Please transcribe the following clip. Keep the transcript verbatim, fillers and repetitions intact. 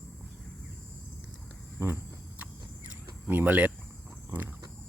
อืม มีเมล็ด อืม